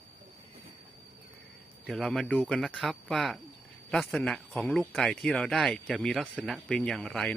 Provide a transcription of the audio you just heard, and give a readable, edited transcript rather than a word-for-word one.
เดี๋ยวเรามาดูกันนะครับว่า ลักษณะของลูกไก่ที่เราได้จะมีลักษณะเป็นอย่างไร